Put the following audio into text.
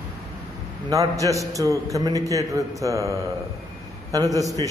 Not just to communicate with another species.